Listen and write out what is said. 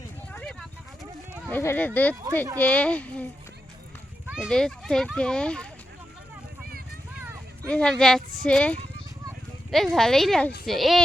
এখানে দূর থেকে সব যাচ্ছে, বেশ ভালোই লাগছে।